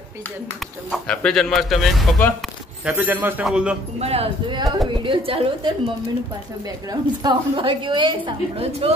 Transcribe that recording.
Happy Janmashtami. Happy Janmashtami પપ્પા, happy Janmashtami બોલ દો. મારે હજુ આ વિડીયો ચાલુ હતો ને મમ્મીનું પાછળ બેકગ્રાઉન્ડ સાઉન્ડ વાગ્યું, એ સાંભળો છો.